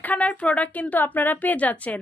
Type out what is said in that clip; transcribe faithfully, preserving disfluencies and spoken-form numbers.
খানার প্রোডাক্ট কিন্তু আপনারা পেয়ে যাচ্ছেন।